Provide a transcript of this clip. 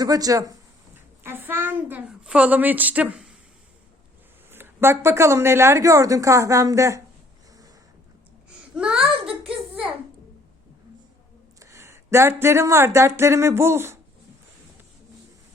Bacı, Efendim. Falımı içtim. Bak bakalım neler gördün kahvemde. Ne oldu kızım? Dertlerim var, dertlerimi bul.